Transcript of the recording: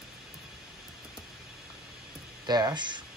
Dash.